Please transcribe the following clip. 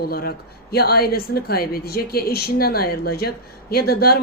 Olarak ya ailesini kaybedecek ya eşinden ayrılacak ya da dar.